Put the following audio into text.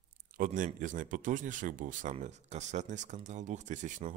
Одним із найпотужніших був саме касетний скандал 2000